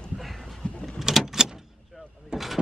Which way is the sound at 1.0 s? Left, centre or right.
Centre.